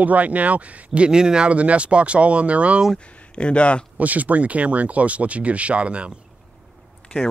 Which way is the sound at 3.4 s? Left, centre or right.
Left.